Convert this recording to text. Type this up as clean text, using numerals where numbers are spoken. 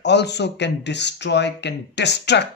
also can destroy, can destruct.